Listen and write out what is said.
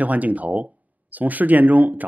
切换镜头，从事件中找。